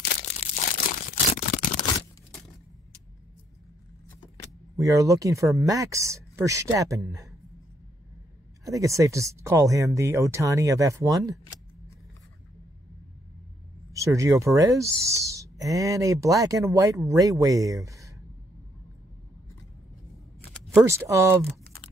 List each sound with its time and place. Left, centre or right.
0.4 s a sound: left
4.7 s speech: centre
8.6 s speech: centre
13.9 s speech: centre
20.7 s speech: centre